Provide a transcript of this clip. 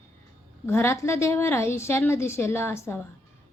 घरातला देव्हारा ईशान्य दिशेला असावा.